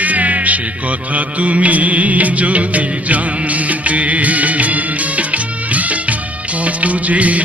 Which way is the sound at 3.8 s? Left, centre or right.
Right.